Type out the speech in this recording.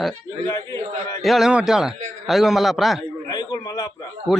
ಹಿಂಗಾಗಿ ಈ ಥರ. ಹೇಳು ಒಟ್ಟು ಹೇಳ. ಐಗೋಳ್ ಮಲ್ಲಾಪುರ. ಐಗೋಳ್ ಮಲ್ಲಾಪುರ.